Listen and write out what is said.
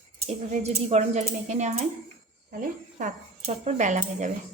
এভাবে যদি গরম জলে মেখে নেওয়া হয় তাহলে চটপট বেলা হয়ে যাবে।